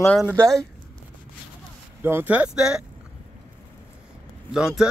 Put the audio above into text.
Learn today? Don't touch that. Don't touch.